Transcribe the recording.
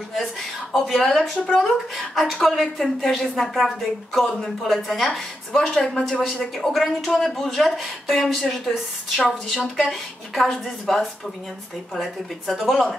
To jest o wiele lepszy produkt, aczkolwiek ten też jest naprawdę godnym polecenia, zwłaszcza jak macie właśnie taki ograniczony budżet, to ja myślę, że to jest strzał w dziesiątkę i każdy z Was powinien z tej palety być zadowolony.